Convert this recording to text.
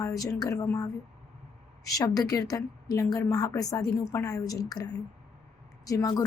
આયોજન કરવામાં આવ્યું. શબ્દ કીર્તન, લંગર મહાપ્રસાદીનું પણ આયોજન કરાયું, જેમાં ગુરુ.